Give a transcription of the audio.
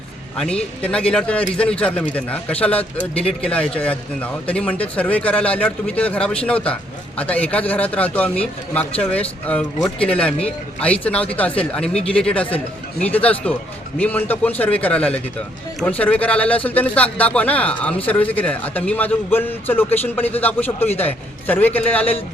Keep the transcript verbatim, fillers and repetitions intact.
आणि त्यांना गेल्यावर त्यांना रिझन विचारलं मी त्यांना, कशाला डिलीट केला याच्या यादीतलं नाव. त्यांनी म्हणतात, सर्वे करायला आल्यावर तुम्ही त्या घरापाशी नव्हता. आता एकाच घरात राहतो आम्ही. मागच्या वेळेस वोट केलेलं आहे आम्ही. आईचं नाव तिथं असेल आणि मी डिलीटेड असेल, मी इथेच असतो. मी म्हणतो, कोण सर्वे करायला आलं तिथं? कोण सर्वे करायला आलं असेल त्यांना दा- दाखवा ना. आम्ही सर्वे केलं. आता मी माझं गुगलचं लोकेशन पण इथं दाखवू शकतो. इथं आहे सर्वे केलेलं आलेलं.